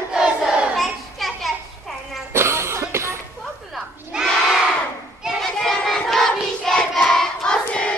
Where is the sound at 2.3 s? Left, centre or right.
Right.